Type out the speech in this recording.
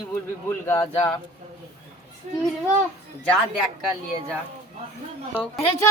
বলবি বুলগা যা। কি বলবো? যা দেখা নিয়ে যা। আরে চল।